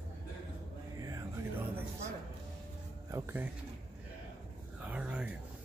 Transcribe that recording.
Yeah, look at all these. Okay. All right.